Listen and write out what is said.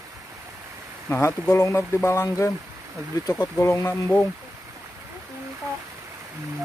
Nah, atuh golongna dibalangkeun, dicokot golongna embung. Minta.